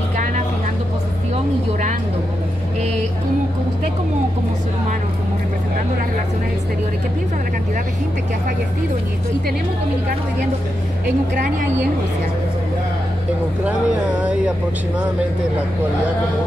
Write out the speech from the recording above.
Dominicana fijando posición y llorando. Como usted como ser humano, como representando las relaciones exteriores, ¿qué piensa de la cantidad de gente que ha fallecido en esto? Y tenemos dominicanos viviendo en Ucrania y en Rusia. En Ucrania hay aproximadamente en la actualidad como